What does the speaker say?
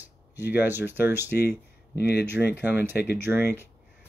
If you guys are thirsty, you need a drink, come and take a drink.